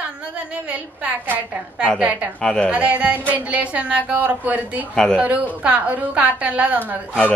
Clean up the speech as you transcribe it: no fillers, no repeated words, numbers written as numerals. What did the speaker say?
തന്നത് തന്നെ well pack ആയിട്ടാണ്, അതായത് അതിന് വെന്റിലേഷൻ ഒക്കെ ഉറപ്പുവരുത്തി ഒരു കാർട്ടണിലാ തന്നത്.